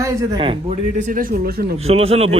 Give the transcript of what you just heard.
এই যে দেখেন, বডি রেট এটা 1690। 1690।